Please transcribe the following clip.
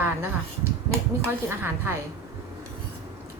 านนะคะไม่ค่อยกินอาหารไทย